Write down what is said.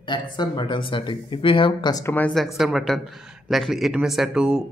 Action button setting. If you have customized the action button, likely it may set to